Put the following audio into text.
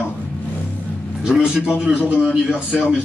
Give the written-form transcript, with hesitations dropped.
Je me suis pendu le jour de mon anniversaire, mais